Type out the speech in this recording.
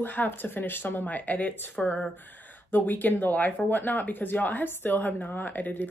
I have to finish some of my edits for the weekend, the life or whatnot, because y'all, I still have not edited.